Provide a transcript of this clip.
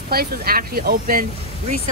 Place was actually opened recently.